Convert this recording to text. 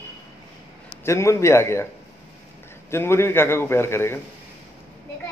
चुनमुन भी आ गया, चुनमुन भी काका को प्यार करेगा।